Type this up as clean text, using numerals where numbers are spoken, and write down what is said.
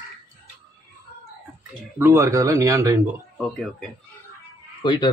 ப்ளூவாக இருக்கிறதெல்லாம் neon rainbow. Okay okay. ஒயிட்டாக.